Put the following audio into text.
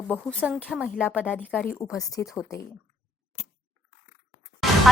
बहुसंख्य महिला पदाधिकारी उपस्थित होते.